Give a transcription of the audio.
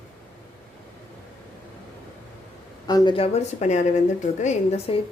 அங்கே ஜவ்வரிசி பணியாரம் வெந்துட்டுருக்கு. இந்த சைடு.